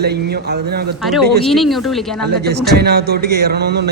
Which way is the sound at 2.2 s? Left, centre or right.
Right.